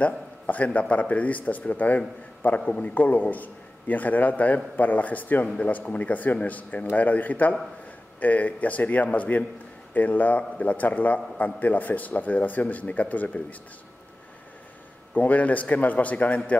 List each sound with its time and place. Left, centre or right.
0.0 s a man's voice: left
15.1 s speech: left